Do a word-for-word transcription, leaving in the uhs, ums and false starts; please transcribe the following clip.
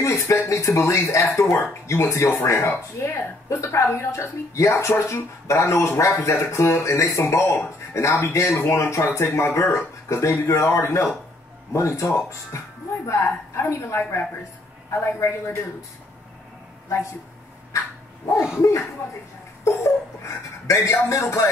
You expect me to believe after work you went to your friend's house? Yeah. What's the problem? You don't trust me? Yeah, I trust you, but I know it's rappers at the club and they some ballers. And I'll be damned if one of them try to take my girl. Because baby girl, I already know. Money talks. Boy, bye. I don't even like rappers. I like regular dudes. Like you. Like me? Baby, I'm middle class.